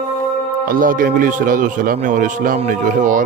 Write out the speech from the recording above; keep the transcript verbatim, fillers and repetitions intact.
अल्लाह के नबी सल्लल्लाहु अलैहि वसल्लम ने और इस्लाम ने जो है।